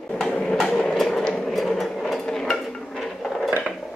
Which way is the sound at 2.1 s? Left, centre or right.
Centre.